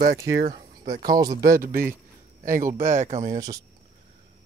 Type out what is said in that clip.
Back here that caused the bed to be angled back. I mean, it's just